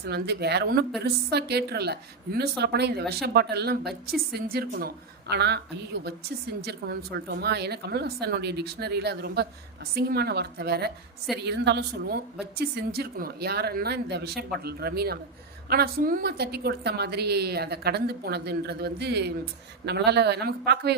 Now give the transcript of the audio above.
வந்து வேற ஒன்றும் பெருசாக கேட்டுறல. இன்னும் சொல்லப்போனால் இந்த விஷ பாட்டில்லாம் வச்சு செஞ்சுருக்கணும். ஆனால் ஐயோ வச்சு செஞ்சுருக்கணும்னு சொல்லிட்டோமா? ஏன்னா கமல்ஹாசனுடைய டிக்ஷனரியில் அது ரொம்ப அசிங்கமான வார்த்தை வேற. சரி, இருந்தாலும் சொல்லுவோம், வச்சு செஞ்சுருக்கணும். யாருன்னா இந்த விஷ பாட்டில் ரவீனாவை. ஆனால் சும்மா தட்டி கொடுத்த மாதிரி அதை கடந்து போனதுன்றது வந்து நம்மளால் நமக்கு பார்க்கவே.